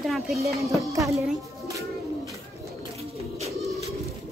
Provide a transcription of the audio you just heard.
फिर ले रहे हैं, थोड़ा खा ले रहे हैं।